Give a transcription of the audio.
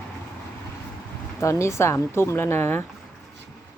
ตอนนี้ 3 ทุ่มแล้วนะ